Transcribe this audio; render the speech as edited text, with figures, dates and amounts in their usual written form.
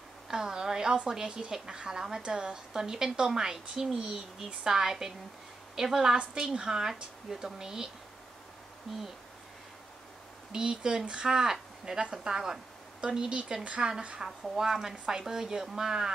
L'Oreal 4D Architect นะคะ แล้วมาเจอตัวนี้เป็นตัวใหม่ที่มีดีไซน์เป็น Everlasting Heart อยู่ตรงนี้ นี่ ดีเกินคาด เดี๋ยวดัดขนตาก่อน ตัวนี้ดีเกินคาดนะคะ เพราะว่ามันไฟเบอร์เยอะมา